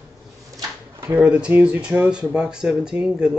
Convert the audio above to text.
Here are the teams you chose for box 17. Good luck.